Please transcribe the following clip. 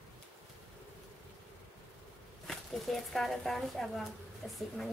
Geht hier jetzt gerade gar nicht, aber das sieht man.